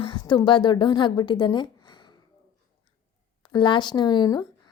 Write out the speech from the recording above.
ತುಂಬ ದೊಡ್ಡವನಾಗ್ಬಿಟ್ಟಿದ್ದಾನೆ. ಲಾಸ್ಟ್ನವನು.